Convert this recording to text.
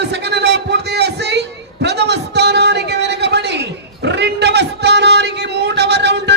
సెకండ్లో పూర్తి చేసి ప్రథమ స్థానానికి వెనుకబడి రెండవ స్థానానికి మూడవ రౌండ్.